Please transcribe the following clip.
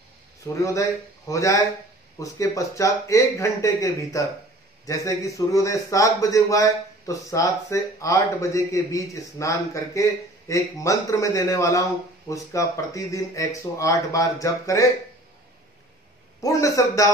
सूर्योदय हो जाए उसके पश्चात 1 घंटे के भीतर, जैसे कि सूर्योदय 7 बजे हुआ है तो 7 से 8 बजे के बीच स्नान करके एक मंत्र मैं देने वाला हूं, उसका प्रतिदिन 108 बार जप करें। पूर्ण श्रद्धा।